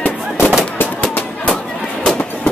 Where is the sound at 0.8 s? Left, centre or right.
Left.